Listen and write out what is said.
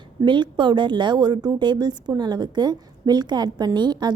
Milk பவுடரில் ஒரு 2 table spoon அளவுக்கு milk add பண்ணி.